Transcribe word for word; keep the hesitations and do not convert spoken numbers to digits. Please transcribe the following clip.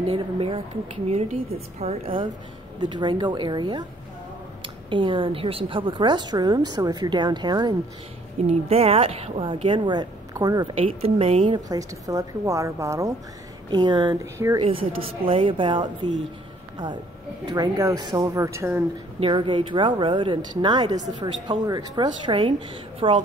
Native American community that's part of the Durango area. And here's some public restrooms, so if you're downtown and you need that, well, again, we're at corner of eighth and Main, a place to fill up your water bottle. And here is a display about the uh, Durango Silverton Narrow Gauge Railroad, and tonight is the first Polar Express train for all.